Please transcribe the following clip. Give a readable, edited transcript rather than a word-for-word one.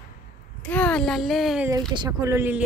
და ლალე, ლევიტე შაქოლოლილი.